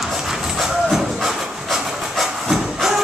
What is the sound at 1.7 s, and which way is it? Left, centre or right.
Train, centre.